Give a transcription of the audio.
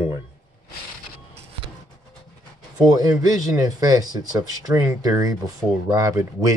For envisioning facets of string theory before Robert Witt.